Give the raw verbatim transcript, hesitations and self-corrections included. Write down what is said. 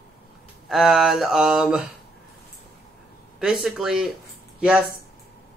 And, um, basically, yes.